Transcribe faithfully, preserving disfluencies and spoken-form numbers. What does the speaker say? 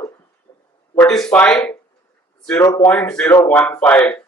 What is phi? zero point zero one five.